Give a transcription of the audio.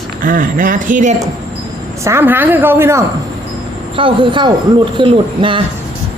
นะ ทีเด็ดสามหางคือเขาพี่น้อง เข้าคือเข้า หลุดคือหลุดนะ